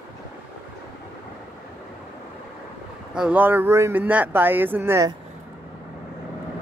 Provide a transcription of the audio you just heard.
A lot of room in that bay, isn't there?